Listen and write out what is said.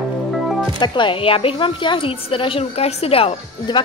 Takhle, já bych vám chtěla říct teda, že Lukáš si dal dva.